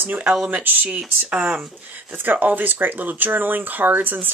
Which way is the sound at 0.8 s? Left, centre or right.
Right.